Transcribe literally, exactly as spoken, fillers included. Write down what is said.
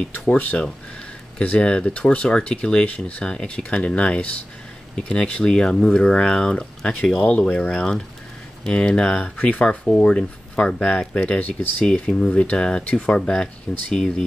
Torso, because uh, the torso articulation is uh, actually kind of nice. You can actually uh, move it around, actually all the way around, and uh, pretty far forward and far back. But as you can see, if you move it uh, too far back, you can see the